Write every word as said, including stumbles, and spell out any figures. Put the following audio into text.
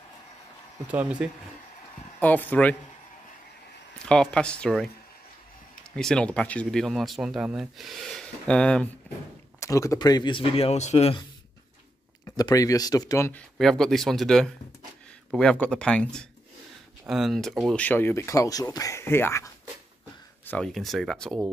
What time is it? Half three. Half past three. You've seen all the patches we did on the last one down there. Um, look at the previous videos for the previous stuff done. We have got this one to do, but we have got the paint, and I will show you a bit closer up here so you can see that's all.